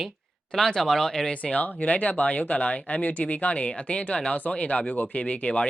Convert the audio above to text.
တလကြာမှာတော့ Eriksen ဟာ United ပိုင်ရုပ်သံလိုင်း MUTV ကနေအသင်းအတွက်နောက်ဆုံးအင်တာဗျူးကိုဖြေပေးခဲ့ပါတယ်။